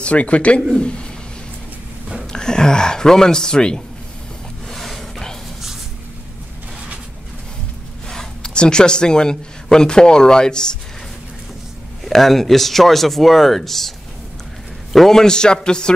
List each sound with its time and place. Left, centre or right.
0.0 s speech: left
2.3 s speech: centre
4.6 s a sound: centre
8.1 s speech: centre
12.0 s speech: centre